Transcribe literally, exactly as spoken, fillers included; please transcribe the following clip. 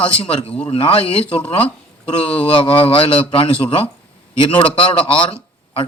அதிசயமாக இருக்குது. ஒரு நாயே சொல்கிறோம், ஒரு வா- வா- வாயில பிராணி சொல்கிறோம், என்னோட காரோட ஹார்ன்.